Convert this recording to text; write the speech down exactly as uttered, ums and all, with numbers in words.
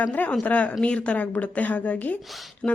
ಅಂದರೆ ಒಂಥರ ನೀರು ಥರ ಆಗಿಬಿಡುತ್ತೆ. ಹಾಗಾಗಿ ನಾನು.